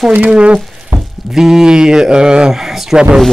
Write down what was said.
€4. The strawberry.